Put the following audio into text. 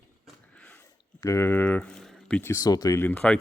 500 Лінхай.